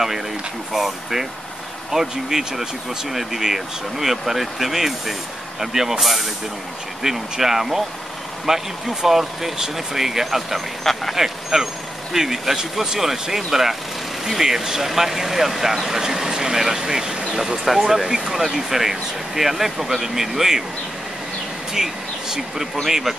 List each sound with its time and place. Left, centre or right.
0.7 s speech: centre
10.8 s a sound: centre
11.1 s speech: centre
17.6 s speech: centre
18.4 s speech: centre
21.7 s speech: centre